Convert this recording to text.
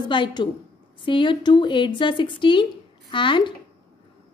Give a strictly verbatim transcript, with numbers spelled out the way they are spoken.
By two. See here, two eights are sixteen and